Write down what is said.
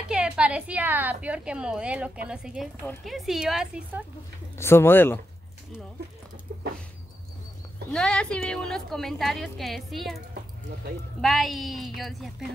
Que parecía peor que modelo, que no sé qué. ¿Por qué? Si yo así soy. ¿Sos modelo? No. No, así vi unos comentarios que decía. Va, y yo decía, pero